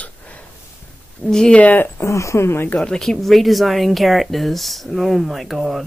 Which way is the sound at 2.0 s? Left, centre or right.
Left.